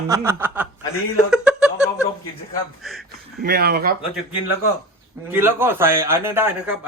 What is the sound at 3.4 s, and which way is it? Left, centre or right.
Speech, right.